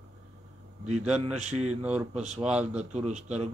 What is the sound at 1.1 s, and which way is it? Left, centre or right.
Speech, right.